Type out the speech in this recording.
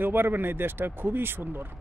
পারবেন এই দেশটা খুবই সুন্দর।